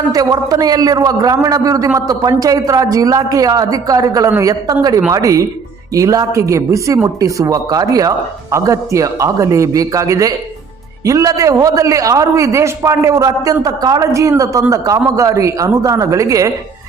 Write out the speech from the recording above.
ವರ್ತನೆಯಲ್ಲಿರುವ ಗ್ರಾಮೀಣಾಭಿವೃದ್ಧಿ ಮತ್ತು ಪಂಚಾಯತ್ ರಾಜ್ ಇಲಾಖೆಯ ಅಧಿಕಾರಿಗಳನ್ನು ಎತ್ತಂಗಡಿ ಮಾಡಿ ಇಲಾಖೆಗೆ ಬಿಸಿ ಮುಟ್ಟಿಸುವ ಕಾರ್ಯ ಅಗತ್ಯ ಆಗಲೇಬೇಕಾಗಿದೆ. ಇಲ್ಲದೆ ಹೋದಲ್ಲಿ ಆರ್.ವಿ. ದೇಶಪಾಂಡೆ ಅವರು ಅತ್ಯಂತ ಕಾಳಜಿಯಿಂದ ತಂದ ಕಾಮಗಾರಿ ಅನುದಾನಗಳಿಗೆ.